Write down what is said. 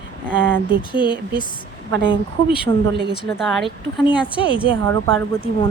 দেখে বেশ মানে খুবই সুন্দর লেগেছিলো। তা আর একটুখানি আছে, এই যে হর পার্বতী।